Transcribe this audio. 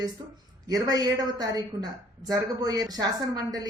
చేస్తూ 27వ తారీఖున జరగబోయే శాసన మండలి.